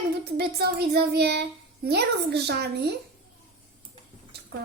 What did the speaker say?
Jakby co, widzowie, nierozgrzany. Tylko